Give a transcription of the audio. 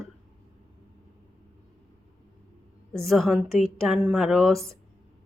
যখন তুই টান মারস।